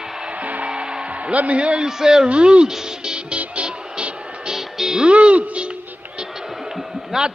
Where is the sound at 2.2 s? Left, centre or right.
Right.